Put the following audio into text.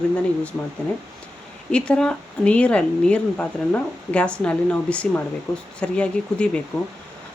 Use ಮಾಡ್ತೇನೆ. ಈ ಥರ ನೀರಿನ ಪಾತ್ರೆನ ಗ್ಯಾಸ್ನಲ್ಲಿ ನಾವು ಬಿಸಿ ಮಾಡಬೇಕು, ಸರಿಯಾಗಿ ಕುದಿಬೇಕು.